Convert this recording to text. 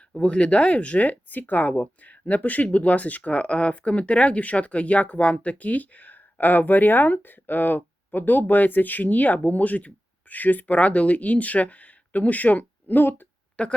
Виглядає вже цікаво. Напишіть, будь ласка, в коментарях, дівчатка, як вам такий варіант, подобається чи ні, або, може, щось порадили інше. Тому що, ну, от така.